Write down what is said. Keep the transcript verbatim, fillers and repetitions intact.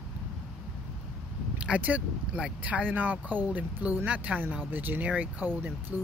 I took like Tylenol cold and flu, not Tylenol, but generic cold and flu.